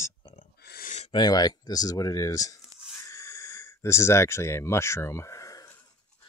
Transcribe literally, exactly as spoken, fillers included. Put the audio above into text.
I don't know. But anyway, this is what it is. This is actually a mushroom.